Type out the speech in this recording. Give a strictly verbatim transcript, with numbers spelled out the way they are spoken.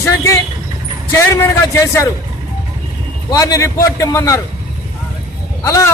Chairman గా చేశారు. వారిని రిపోర్ట్ ఇమ్మన్నారు. అలా.